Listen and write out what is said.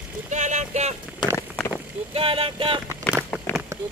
Tukar langkah. Tukar langkah.